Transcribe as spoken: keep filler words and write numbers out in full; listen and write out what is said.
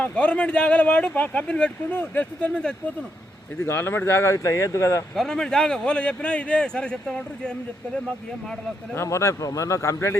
Government జాగాల వాడు ప- company పెట్టుకుంటూ డస్ట్తో మేము చచ్చిపోతున్నాం. ఇది గవర్నమెంట్ జాగా, ఇట్లా వేయద్దు కదా. గవర్నమెంట్ జాగా ఓలో చెప్పినా ఇదే సరే చెప్తామంటారు, ఏం చెప్తలే, మాకు ఏం మాటలు వస్తలేవు. ఆ, మొన్న మొన్న కంప్లైంట్.